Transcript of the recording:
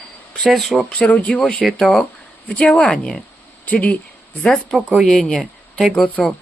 Przerodziło się to w działanie, czyli zaspokojenie tego, co